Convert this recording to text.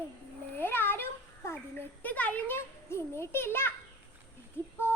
പിള്ളേരാരും 18 കഴിഞ്ഞ് നിന്നിട്ടില്ല. ഇതിപ്പോ.